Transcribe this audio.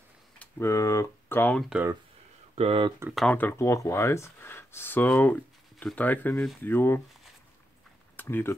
counterclockwise. So to tighten it, you need to